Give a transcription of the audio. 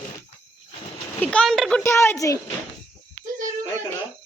हे काउंटर कुठे ठेवायचे? काय करा.